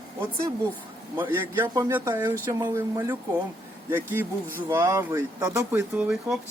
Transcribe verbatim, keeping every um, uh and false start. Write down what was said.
Оце був, м- як я пам'ятаю, ще малим малюком, який був жвавий та допитливий хлопчик.